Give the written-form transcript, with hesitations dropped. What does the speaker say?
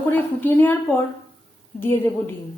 করে ফুটিয়ে নেওয়ার পর দিয়ে দেব ডিম।